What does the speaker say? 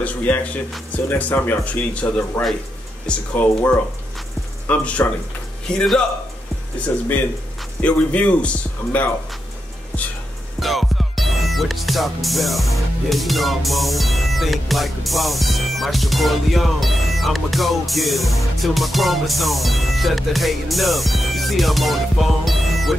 This reaction. Till next time, y'all treat each other right. It's a cold world. I'm just trying to heat it up. This has been Ill Reviews. I'm out. Go. What you talking about? Yeah, you know I'm on. Think like a boss. Maestro Corleone. I'm a go-getter till my chromosome. Shut the hating up. You see I'm on the phone. What